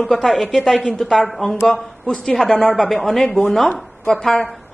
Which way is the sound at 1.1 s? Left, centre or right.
Centre.